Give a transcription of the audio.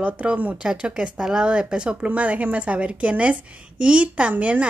Otro muchacho que está al lado de Peso Pluma, déjenme saber quién es. Y también.